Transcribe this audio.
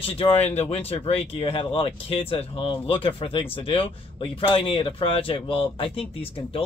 During the winter break, you had a lot of kids at home looking for things to do. Well, you probably needed a project. Well, I think these